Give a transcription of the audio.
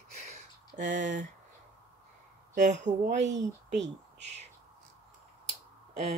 The Hawaii Beach.